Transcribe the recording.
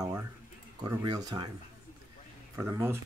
Hour, go to real time. For the most